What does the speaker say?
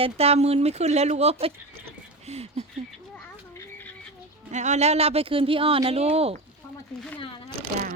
นตามืนไม่ขึ้นแล้วลูกโอ้ย เอาแล้วเราไปคืนพี่อ้อนะลูก พอมาถึงที่นานะคะ จ้า